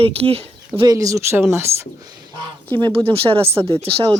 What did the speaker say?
Які вилізуть ще в нас, які ми будемо ще раз садити. Ще.